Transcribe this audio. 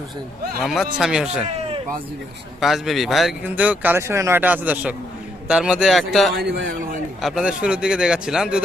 Mohammad Sami Hossain. 5 baby. ভাইয়ের কিন্তু কালেকশনে 9টা আছে দর্শক, তার মধ্যে একটা আপনাদের শুরুর দিকে দেখাচ্ছিলাম।